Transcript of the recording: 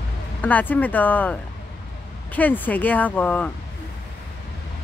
오늘 아침에도 캔 3개 하고.